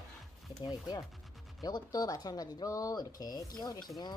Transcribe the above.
이렇게 되어 있고요. 이것도 마찬가지로 이렇게 끼워주시면.